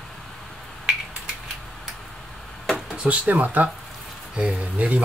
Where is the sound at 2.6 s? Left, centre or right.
Centre.